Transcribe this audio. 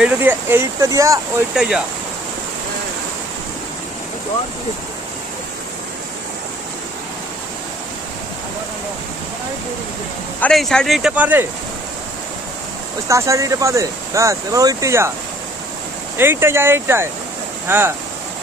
এইটা দিয়ে, এইটা দিয়া ওইটাই যা। আরে এই সাইডে এইটা পা দে, ওই তার সাইডে এইটা পা দে, ব্যাস। এবার ওইটাই যা, এইটাই যা, এইটাই। হ্যাঁ।